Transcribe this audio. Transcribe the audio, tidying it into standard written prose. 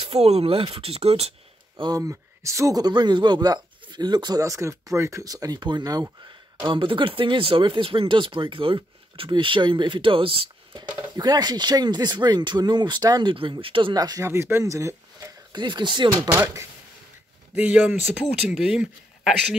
Four of them left, which is good. It's still got the ring as well, but that it looks like that's going to break at any point now. But the good thing is, though, if this ring does break, though, which would be a shame, but if it does, you can actually change this ring to a normal standard ring, which doesn't actually have these bends in it. Because if you can see on the back, the supporting beam actually